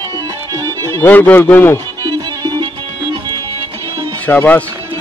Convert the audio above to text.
गोल गोल घूमो, शाबाश।